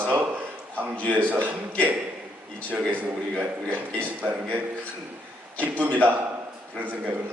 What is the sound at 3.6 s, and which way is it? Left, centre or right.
Speech, right.